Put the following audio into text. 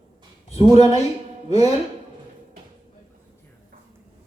சூரனை வேல்.